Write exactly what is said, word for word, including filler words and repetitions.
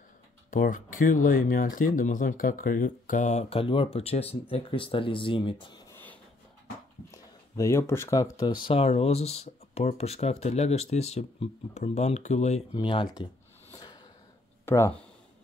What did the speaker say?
Por ky lloj mjalti, domethënë, ka ka kaluar procesin e kristalizimit. Dhe jo për shkak të saharozës, por për shkak të lagështisë që përmban ky lloj mjalti. Pra,